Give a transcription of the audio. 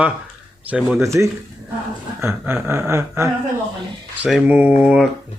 ใส่หมวกหน่อยสิ ใส่หมวกก่อน ใส่หมวก